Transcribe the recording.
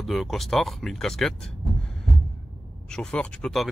De costard, mais une casquette. Chauffeur, tu peux t'arrêter.